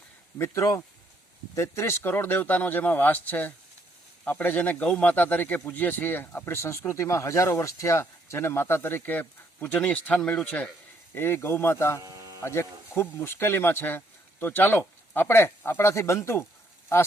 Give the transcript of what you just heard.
મિત્રો, 33 કરોડ દેવતાનો જેમાં વાસ છે, આપણે જેને ગૌ માતા તરીકે પૂજીએ છીએ, આપણી સંસ્કૃતિમાં હજારો વર્ષ થયા જેને માતા તરીકે પૂજનીય સ્થાન મળ્યું છે, એ ગૌ માતા આજે ખૂબ મુશ્કેલીમાં છે. તો ચાલો આપણે આપણાથી બનતું આ